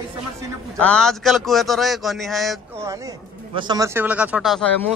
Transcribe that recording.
आजकल कुएं तो रहे कोनी है, वो है नी, बस समरसेबल का छोटा सा है मुंह।